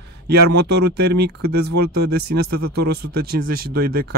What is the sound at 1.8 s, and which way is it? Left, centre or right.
Speech, right.